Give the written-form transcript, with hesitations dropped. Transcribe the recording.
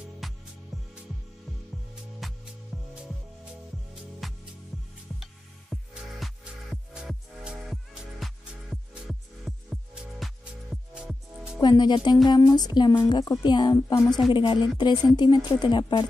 Cuando ya tengamos la manga copiada, vamos a agregarle 3 centímetros de la parte